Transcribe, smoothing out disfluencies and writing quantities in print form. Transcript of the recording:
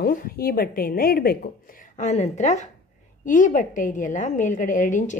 ಈ ಬಟ್ಟೆಯನ್ನು ಇಡಬೇಕು. ಆನಂತರ ಈ ಬಟ್ಟೆ ಇದೆಯಲ್ಲ, ಮೇಲ್ಗಡೆ 2 ಇಂಚ್.